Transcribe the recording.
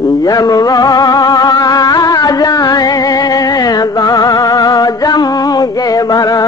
जब वो आ जाए तो जम के।